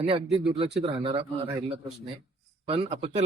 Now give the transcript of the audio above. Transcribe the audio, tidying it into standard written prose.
आणि अगदी दुर्लक्षित राहिलेला प्रश्न आहे, पण फक्त.